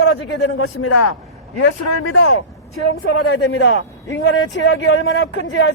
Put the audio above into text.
떨어지게 되는 것입니다. 예수를 믿어 죄 용서받아야 됩니다. 인간의 죄악이 얼마나 큰지 알